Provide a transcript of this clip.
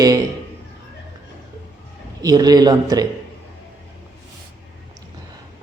ಇರಲಿಲ್ಲಂತ್ರಿ.